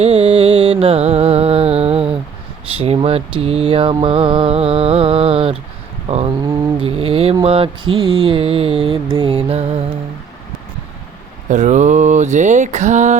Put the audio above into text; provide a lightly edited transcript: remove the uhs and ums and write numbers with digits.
না, সে মাটি আমার অঙ্গে মাখিয়ে দে না। রোজ।